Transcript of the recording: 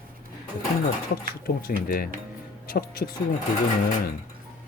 손목 척측 통증인데 척측 수근 굴근은.